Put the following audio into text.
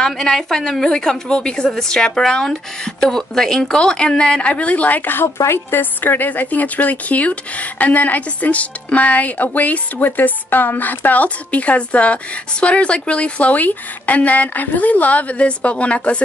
And I find them really comfortable because of the strap around the ankle. And then I really like how bright this skirt is. I think it's really cute. And then I just cinched my waist with this belt because the sweater is like really flowy. And then I really love this bubble necklace.